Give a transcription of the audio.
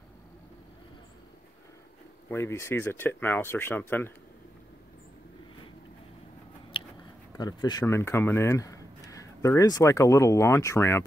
Wavy sees a titmouse or something. Got a fisherman coming in. There is like a little launch ramp.